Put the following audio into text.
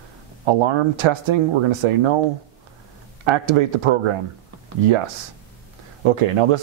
Alarm testing, we're going to say no. Activate the program, yes. Okay, now this